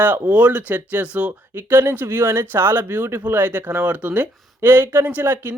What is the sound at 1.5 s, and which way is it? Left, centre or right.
Speech, right.